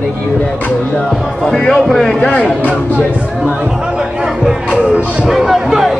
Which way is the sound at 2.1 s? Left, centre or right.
Left.